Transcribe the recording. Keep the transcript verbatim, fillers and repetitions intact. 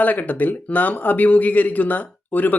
കാലഘട്ടത്തിൽ നാം അഭിമുഖീകരിക്കുന്ന ഒരു.